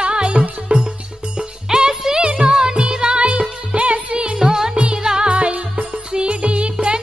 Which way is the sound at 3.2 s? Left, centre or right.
Right.